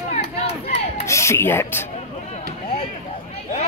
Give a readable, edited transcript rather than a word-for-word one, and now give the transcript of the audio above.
Shit.